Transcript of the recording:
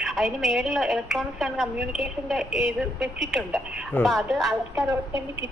അതിന് മേളിൽ electronics and കമ്മ്യൂണിക്കേഷന്റെ ഇത് വെച്ചിട്ടുണ്ട്. അപ്പൊ അത് അടുത്ത അലോട്ട്മെന്റ്.